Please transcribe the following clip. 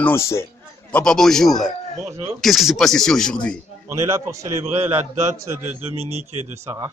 Annonce. Papa, bonjour. Bonjour. Qu'est-ce qui se passe ici aujourd'hui? On est là pour célébrer la dot de Dominique et de Sarah.